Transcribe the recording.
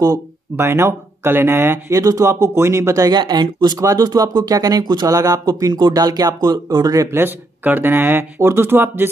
को bye now कर लेना है। ये दोस्तों आपको कोई नहीं बताएगा। एंड उसके बाद दोस्तों आपको क्या करना है, कुछ अलग आपको पिन कोड डाल के आपको ऑर्डर रिप्लेस कर देना है। और दोस्तों आप जैसे